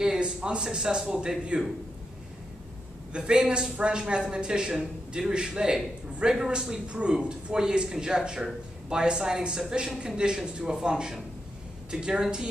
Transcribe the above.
Unsuccessful debut. The famous French mathematician Dirichlet rigorously proved Fourier's conjecture by assigning sufficient conditions to a function to guarantee